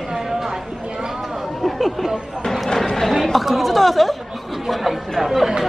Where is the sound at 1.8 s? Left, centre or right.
Centre.